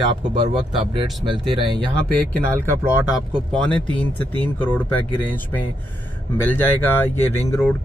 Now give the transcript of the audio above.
आपको बर वक्त अपडेट्स मिलते रहें। यहाँ पे एक किनाल का प्लॉट आपको 2.75 से 3 करोड़ रुपए की रेंज में मिल जाएगा। ये रिंग रोड।